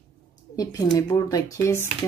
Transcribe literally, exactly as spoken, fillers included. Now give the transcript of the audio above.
İpimi burada kestim.